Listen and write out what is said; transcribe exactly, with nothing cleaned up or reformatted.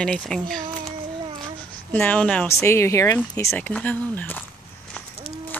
Anything. No, no. See, you hear him? He's like, no, no.